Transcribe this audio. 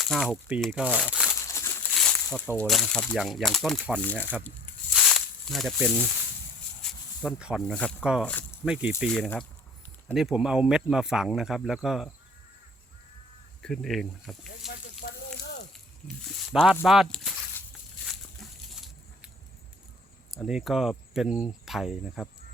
5-6 ปีก็โตแล้วนะครับ อย่างต้นถ่อนเนี่ยครับ น่าจะเป็น ต้นถ่อนนะครับ ก็ไม่กี่ปีนะครับ อันนี้ผมเอาเม็ดมาฝังนะครับ แล้วก็ ขึ้นเองนะครับ บาดบาด อันนี้ก็เป็นไผ่นะครับ